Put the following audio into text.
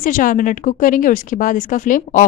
से 4 minute cook करेंगे और उसके बाद इसका फ्लेम ऑफ।